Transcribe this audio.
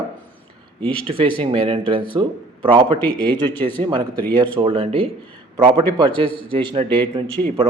East facing main entrance. Property age వచ్చేసి మనకు 3 years old అండి. ప్రాపర్టీ పర్చేస్ చేసిన డేట్ నుంచి ఇప్పటి